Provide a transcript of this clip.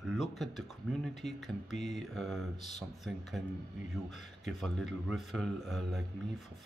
Look at the community, can be something, can you give a little refill like me for.